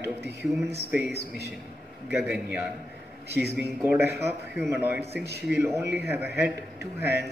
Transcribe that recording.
Of the human space mission, Gaganyaan. She is being called a half humanoid since she will only have a head, two hands